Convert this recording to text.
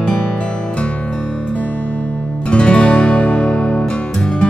(no speech)